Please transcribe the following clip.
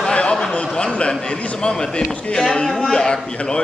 Vej op imod Grønland. Det er ligesom om, at det måske er noget juleagtigt halløj.